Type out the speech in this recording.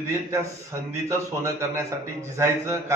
त्या संधीचं सोनं करण्यासाठी झिजायचं.